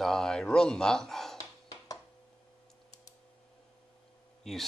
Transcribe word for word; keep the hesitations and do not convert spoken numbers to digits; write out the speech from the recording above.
I run that, you